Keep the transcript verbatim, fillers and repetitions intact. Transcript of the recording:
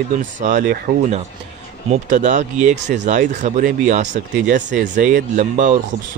सालिहून। मुब्तदा की एक से ज़ायद ख़बरें भी आ सकती हैं, जैसे ज़ैद लंबा और खूबसूरत।